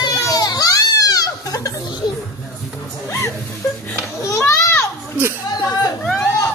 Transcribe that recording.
Mom!